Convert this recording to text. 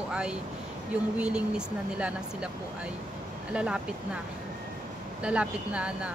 Ay yung willingness na nila na sila po ay lalapit na. Lalapit na.